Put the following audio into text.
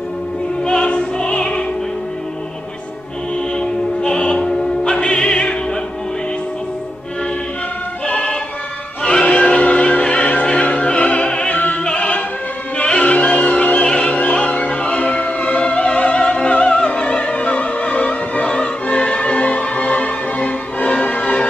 Ma sono da ignoto istinto a dirla a voi sospinto, alma cortese e bella, nel vostro volto appar.